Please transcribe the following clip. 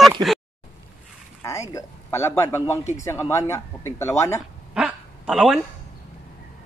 Ay, palaban pang wangkig siyang amahan nga puting talawana. Ha? Talawan?